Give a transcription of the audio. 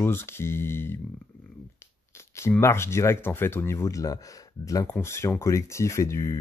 Qui marche direct en fait au niveau de l'inconscient collectif et du.